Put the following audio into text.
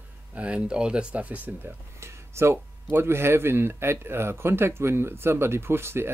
And all that stuff is in there. So what we have in add contact, when somebody pushes the